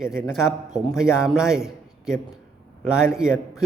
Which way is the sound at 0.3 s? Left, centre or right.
Centre.